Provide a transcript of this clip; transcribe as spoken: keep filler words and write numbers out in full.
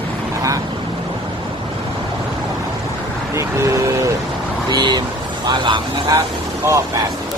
นะฮะ นี่คือฟิล์มมาหลังนะครับก็ แปดสิบ